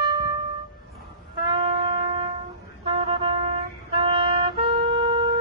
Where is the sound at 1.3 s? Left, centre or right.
Centre.